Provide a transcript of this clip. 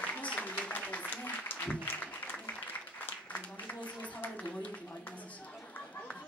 もしよかったですね。丸坊主を触るとご利益もありますし。